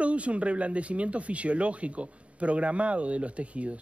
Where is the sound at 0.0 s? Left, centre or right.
Right.